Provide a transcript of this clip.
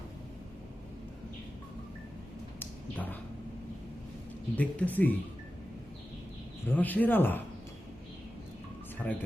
দাঁড়া, দেখতেছি রসের আলাপ ছাড়াইতে।